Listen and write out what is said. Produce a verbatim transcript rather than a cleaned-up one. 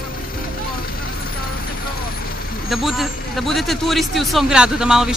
Da, bude, da budete turisti u svom gradu, da malo više.